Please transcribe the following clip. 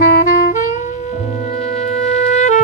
(no speech)